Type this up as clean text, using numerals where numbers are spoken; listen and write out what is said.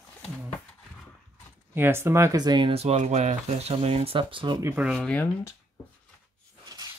Yes, the magazine is well worth it. I mean, it's absolutely brilliant.